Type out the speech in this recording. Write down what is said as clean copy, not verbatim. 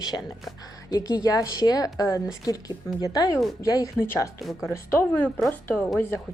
Священника, які я ще, наскільки пам'ятаю, я їх не часто використовую, просто ось захотіла.